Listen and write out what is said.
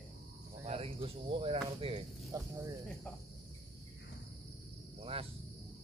Paring nggo suwuk ora ngerti kowe. Monas.